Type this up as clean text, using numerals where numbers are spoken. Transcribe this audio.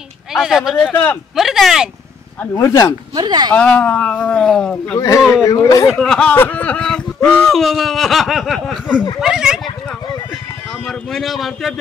আচ্ছা, মরে যেতাম। মরে যান। আমি মরে যাম। মরে যান। আমার ময়না মারতে।